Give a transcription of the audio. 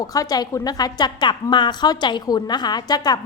เข้าใจคุณนะคะ จะกลับมาเข้าใจคุณนะคะ จะกลับ